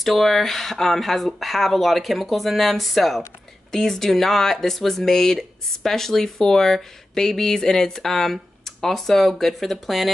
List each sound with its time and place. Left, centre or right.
0.0 s speech: centre